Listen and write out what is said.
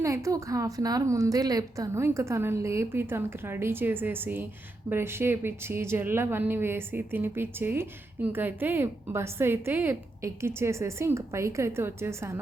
నేనైతే ఒక half an hour ముందే లేపుతాను. ఇంకా తనని లేపి తనకి రెడీ చేసేసి బ్రష్ చేయించి జెల్ అవన్నీ వేసి తినిపించి ఇంకైతే బస్సు అయితే ఎక్కిచ్చేసేసి ఇంకా పైకి అయితే వచ్చేసాను.